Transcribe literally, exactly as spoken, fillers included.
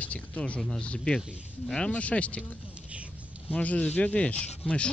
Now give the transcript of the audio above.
Тоже у нас сбегает. А, мышастик? Может, сбегаешь, мышь?